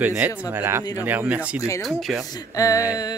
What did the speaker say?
Connaître, voilà, on les remercie de tout cœur.